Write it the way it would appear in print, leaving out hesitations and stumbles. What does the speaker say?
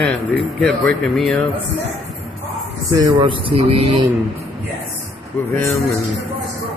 Dude, he kept waking me up. Sitting and watch TV and with him and.